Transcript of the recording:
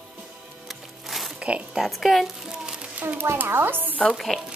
Okay, that's good. And what else? Okay.